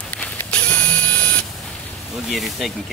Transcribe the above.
We'll get her taken care.